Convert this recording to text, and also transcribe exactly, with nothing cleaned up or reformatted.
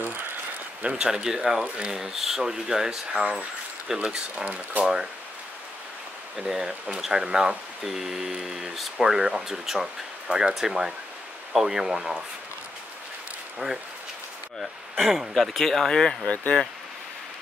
Let me try to get it out and show you guys how it looks on the car. And then I'm gonna try to mount the spoiler onto the trunk. I gotta take my O E M one off. All right. All right. Got the kit out here, right there.